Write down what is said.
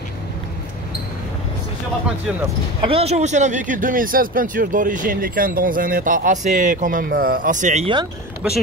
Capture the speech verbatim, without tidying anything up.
C'est la peinture neuve. حبينا نشوفوا c'est un véhicule deux mille seize, peinture d'origine اللي كان dans un état assez quand même assez عيان باش.